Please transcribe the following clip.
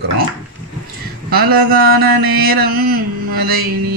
அழகான நேரம் அதை நீ.